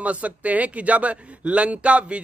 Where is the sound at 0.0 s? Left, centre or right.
Right.